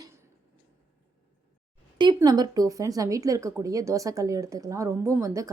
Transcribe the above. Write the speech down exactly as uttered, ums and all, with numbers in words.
Tip number two friends, நம்ம வீட்டில் இருக்கக்கூடிய தோசைக்கல் எடுத்துக்கலாம். ரொம்பவும் வந்து.